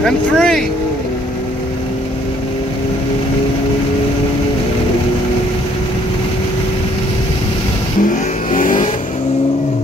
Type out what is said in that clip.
And 3.